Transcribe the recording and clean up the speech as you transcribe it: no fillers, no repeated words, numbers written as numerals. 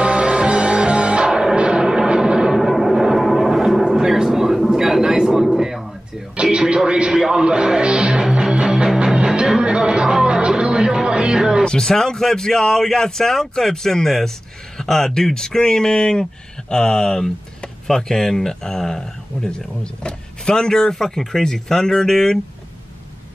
Clearest one. It's got a nice long tail on it too. Teach me to reach beyond the flesh. Give me the power to do your evil. Some sound clips, y'all. We got sound clips in this. Dude screaming. Fucking, what is it? What was it? Thunder. Fucking crazy thunder, dude.